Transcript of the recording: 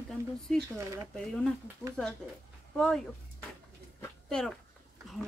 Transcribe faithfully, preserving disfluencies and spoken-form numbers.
Cantoncito, ¿verdad? Pedí unas pupusas de pollo, pero